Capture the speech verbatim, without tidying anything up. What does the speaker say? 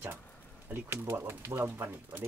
Cha. Ali khun bo bo pani.